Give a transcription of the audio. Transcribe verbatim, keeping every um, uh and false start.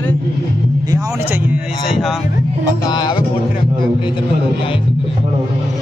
यहाँ होनी चाहिए ऐसे ही। हाँ पता है, अबे बहुत टेम्परेचर में।